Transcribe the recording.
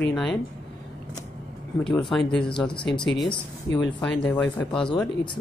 39, but you will find this is all the same series. You will find the Wi-Fi password. It's